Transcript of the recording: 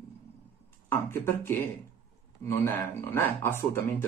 Anche perché non è assolutamente.